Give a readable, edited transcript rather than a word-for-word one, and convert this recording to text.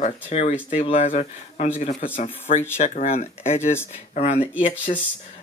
Our tearaway stabilizer. I'm just going to put some fray check around the edges.